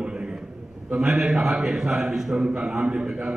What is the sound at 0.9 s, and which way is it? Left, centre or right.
A man's voice, centre.